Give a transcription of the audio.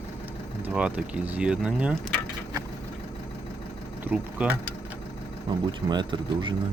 Два такі з'єднання. Трубка, мабуть, метр довжина.